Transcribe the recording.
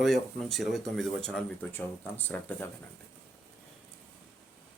21 నుంచి 29 వచనాలు మీతో చదువుతాను, శ్రద్ధగా వినండి.